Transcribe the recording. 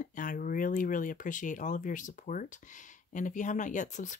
I really, really appreciate all of your support. And if you have not yet subscribed,